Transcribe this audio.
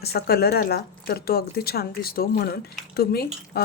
असा कलर आला तर तो अगदी छान दिसतो. म्हणून तुम्ही